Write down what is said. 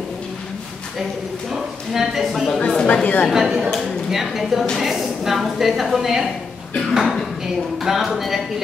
¿Cómo? Sin batidora. Sin batidora, ¿ya? Entonces, van ustedes a poner, van a poner aquí.